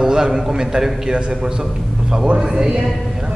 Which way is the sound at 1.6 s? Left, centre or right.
Centre.